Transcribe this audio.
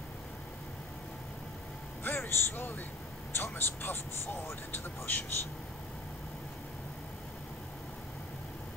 Very slowly, Thomas puffed forward into the bushes.